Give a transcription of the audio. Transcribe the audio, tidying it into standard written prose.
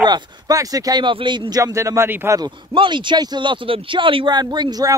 Rough. Baxter came off lead and jumped in a muddy puddle. Molly chased a lot of them. Charlie ran rings round.